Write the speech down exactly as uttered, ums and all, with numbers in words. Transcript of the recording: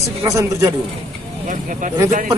Kekerasan terjadi. Dan itu.